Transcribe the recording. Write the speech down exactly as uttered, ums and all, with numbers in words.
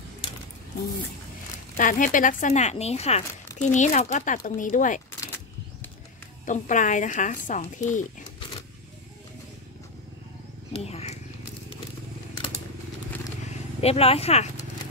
ตัดให้เป็นลักษณะนี้ค่ะทีนี้เราก็ตัดตรงนี้ด้วย ตรงปลายนะคะสองที่ นี่ค่ะ เรียบร้อยค่ะ